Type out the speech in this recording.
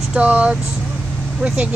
Dogs with a